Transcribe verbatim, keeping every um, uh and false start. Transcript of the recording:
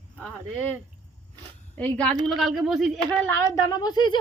আরে এই গাছগুলো কালকে বসিয়েছি, এখানে লাউয়ের দানা বসিয়েছি।